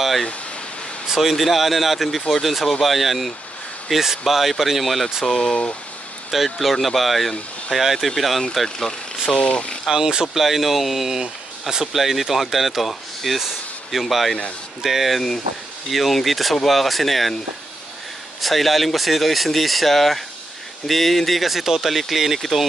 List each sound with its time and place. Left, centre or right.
1.0 s speech: centre
5.2 s speech: centre
6.3 s speech: centre
8.6 s speech: centre
9.4 s speech: left
9.8 s speech: centre
10.3 s speech: centre
18.4 s speech: centre